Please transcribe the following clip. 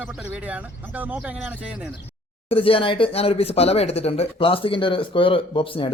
ഒരു വീഡിയോ ആണ്. നമുക്കത് നോക്കാം എങ്ങനെയാണ് ചെയ്യുന്നതെന്ന്. ഇത് ചെയ്യാനായിട്ട് ഞാനൊരു പീസ് പലവ എടുത്തിട്ടുണ്ട്. പ്ലാസ്റ്റിക്കിന്റെ ഒരു സ്ക്വയർ ബോക്സ് ഞാൻ.